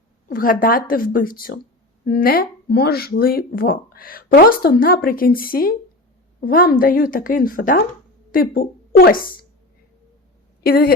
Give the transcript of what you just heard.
Вгадати вбивцю неможливо. Просто наприкінці вам дають такий інфодам, типу, ось. І